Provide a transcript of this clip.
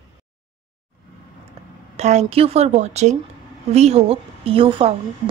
Thank you for watching. We hope you found